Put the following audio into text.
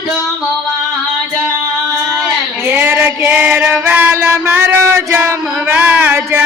જમવા જાય. ઘેર ઘેર વાલા મારો જમવા.